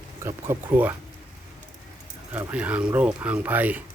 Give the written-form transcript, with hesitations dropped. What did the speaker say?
กับครอบครัว ครับให้ห่างโรคห่างภัย